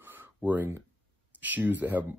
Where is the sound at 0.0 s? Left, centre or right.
Right.